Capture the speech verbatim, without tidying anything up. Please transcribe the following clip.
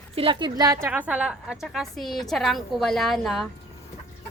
Sila Kidla at saka, sala, at saka si Charangko wala na.